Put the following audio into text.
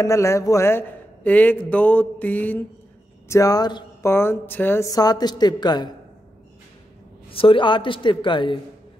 Panel है वो है 1 2 3 4 5 6 7 स्टेप का है, सॉरी 8 स्टेप का है ये।